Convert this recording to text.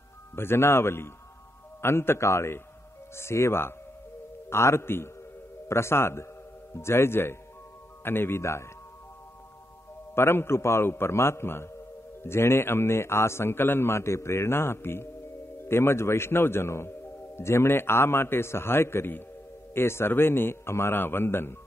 ભજનાવલી, અંતકાળે, સેવા, આરતી, પ્રસાદ, જય જય અને વિદાય. પરમ કૃપાળુ પરમાત્મા, જેણે અમને આ સંકલન માટે પ્રેરણા આપી, તેમજ વૈષ્ણવજનો જેમણે આ માટે સહાય કરી, એ સર્વેને અમારા વંદન.